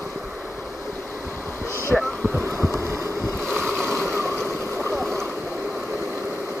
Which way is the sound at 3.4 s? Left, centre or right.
Centre.